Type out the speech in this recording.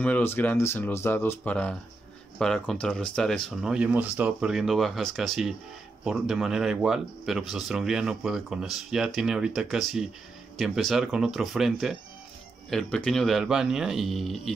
Números grandes en los dados para contrarrestar eso, ¿no? Y hemos estado perdiendo bajas casi de manera igual, pero pues Austro-Hungría no puede con eso. Ya tiene ahorita casi que empezar con otro frente, el pequeño de Albania, y